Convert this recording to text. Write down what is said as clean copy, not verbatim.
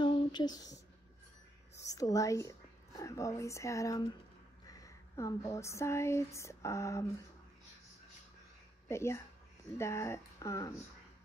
Just slight. I've always had them on both sides. But yeah, that.